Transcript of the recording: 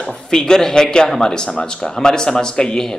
Figure है क्या हमारे समाज का? हमारे समाज का ये है।